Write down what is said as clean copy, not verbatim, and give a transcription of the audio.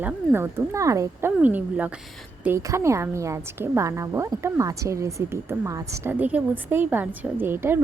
নতুন আর একটা mini blog. তো এখানে আমি আজকে বানাবো একটা মাছের রেসিপি। তো মাছটা দেখে বুঝতেই পারছো যে এটা।